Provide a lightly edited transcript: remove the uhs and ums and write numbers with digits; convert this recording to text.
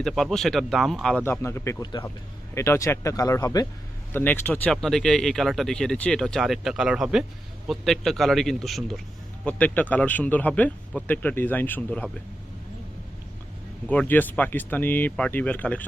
দিতে পারবো, সেটার দাম আলাদা আপনাকে পে করতে হবে। এটা হচ্ছে একটা কালার হবে। তো নেক্সট হচ্ছে আপনাদেরকে এই কালারটা দেখিয়ে দিচ্ছি, এটা হচ্ছে আরেকটা কালার হবে। প্রত্যেকটা কালারই কিন্তু সুন্দর, প্রত্যেকটা কালার সুন্দর হবে, প্রত্যেকটা ডিজাইন সুন্দর হবে। Gorgeous Pakistani party wear collection.